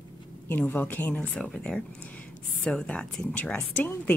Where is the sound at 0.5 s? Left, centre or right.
Left.